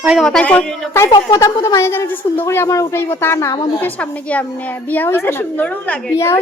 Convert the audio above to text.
ওই দেখো, তাই প্রথম প্রথম আইয়া যেন একটু সুন্দর করে আমার উঠাইব, তা না, আমার মুখের সামনে গিয়ে এমনি বিয়া হইছে না। সুন্দরও লাগে। বিয়া।